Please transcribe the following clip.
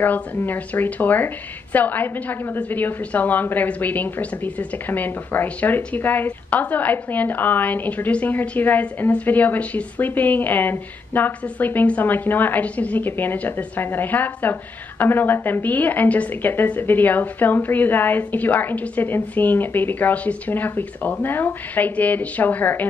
Girls nursery tour. So I've been talking about this video for so long, but I was waiting for some pieces to come in before I showed it to you guys. Also, I planned on introducing her to you guys in this video, but she's sleeping and Knox is sleeping, so I'm like, you know what, I just need to take advantage of this time that I have. So I'm gonna let them be and just get this video filmed for you guys. If you are interested in seeing baby girl, she's 2.5 weeks old now. I did show her in